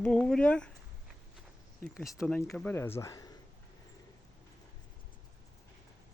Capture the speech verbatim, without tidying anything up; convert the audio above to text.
Говоря, якась тоненька береза.